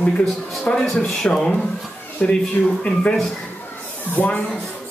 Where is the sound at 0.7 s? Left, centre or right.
Centre.